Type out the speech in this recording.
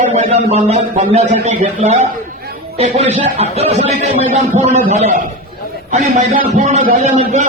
मैदान बांधण्यासाठी घेतला. 1911 साली ते मैदान पूर्ण झालं आणि मैदान पूर्ण झाल्यानंतर.